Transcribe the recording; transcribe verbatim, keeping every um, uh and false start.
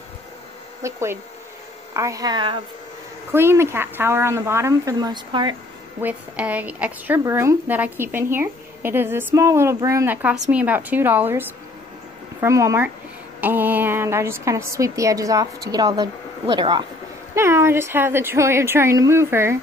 Liquid. I have cleaned the cat tower on the bottom for the most part with a extra broom that I keep in here. It is a small little broom that cost me about two dollars from Walmart, and I just kind of sweep the edges off to get all the litter off. Now I just have the joy of trying to move her.